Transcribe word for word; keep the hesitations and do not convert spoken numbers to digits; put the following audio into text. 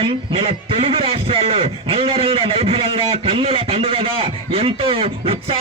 మన తెలుగు రాష్ట్రాల్లో అంగరంగ వైభవంగా, కన్నుల పండుగగా ఎంతో ఉత్సాహ.